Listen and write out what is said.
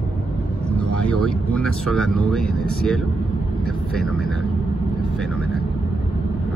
No hay hoy una sola nube en el cielo. Fenomenal, fenomenal.